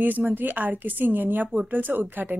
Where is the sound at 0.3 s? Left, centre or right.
Right.